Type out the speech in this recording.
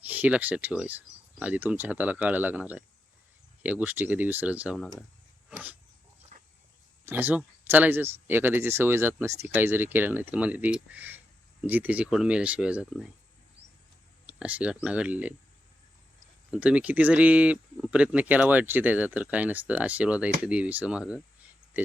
ही लक्षात ठेवायचं. आधी तुमच्या हाताला काळं लागणार आहे. या गोष्टी कधी विसरत जाऊ नका. असो चालायचंच. एखाद्याची सवय जात नसती, काही जरी केलं नाही ते म्हणजे ती जितेची खोड मेल्याशिवाय जात नाही. अशी घटना घडलेली आहे. पण तुम्ही किती जरी प्रयत्न केला वाईट चितायचा तर काही नसतं. आशीर्वाद आहे इथं देवीचं मागं.